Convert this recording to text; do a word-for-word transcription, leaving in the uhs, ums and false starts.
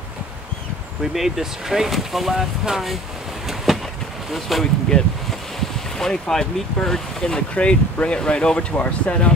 We made this crate the last time. This way we can get twenty-five meat birds in the crate, bring it right over to our setup.